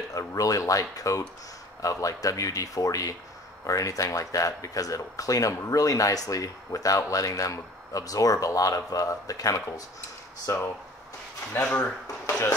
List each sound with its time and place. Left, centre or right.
0.1 s speech: left
10.5 s speech: left
11.6 s speech: centre